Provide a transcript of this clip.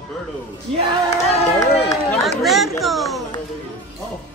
Yeah! Alberto.